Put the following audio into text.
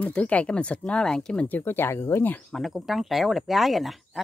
Mình tưới cây cái mình xịt nó bạn, chứ mình chưa có chà rửa nha, mà nó cũng trắng trẻo đẹp gái rồi nè. Đó.